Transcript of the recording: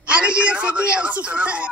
Anigiyo Famiya isu Sharafta leh.